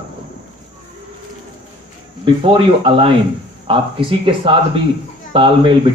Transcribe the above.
Before you align, आप किसी के साथ भी तालमेल।